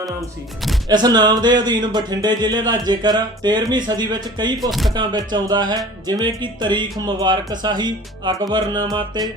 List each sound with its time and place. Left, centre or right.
0.2 s speech: centre
0.9 s speech: centre
4.7 s speech: centre
4.9 s speech: centre